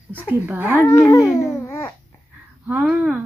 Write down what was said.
उसके बाद मिल लेना। हाँ।